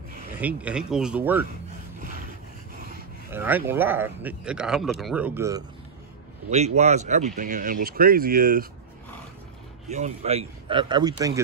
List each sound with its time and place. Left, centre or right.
0.4 s speech: centre
3.3 s speech: centre
6.5 s speech: centre
9.8 s a man's voice: centre